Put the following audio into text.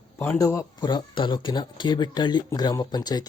ಪಾಂಡವಪುರ ತಾಲೂಕಿನ ಕೆಬೆಟ್ಟಹಳ್ಳಿ ಗ್ರಾಮ ಪಂಚಾಯಿತಿ.